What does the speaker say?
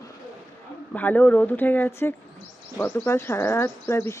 ভালো রোদ উঠে গেছে। গতকাল সারা রাত প্রায়।